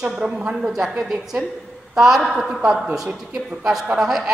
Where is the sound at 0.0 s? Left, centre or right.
Right.